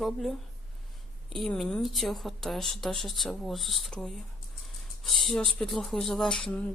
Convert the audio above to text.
Роблю. І мені цього хватає, що навіть це во застрою. Все з підлогою завершено.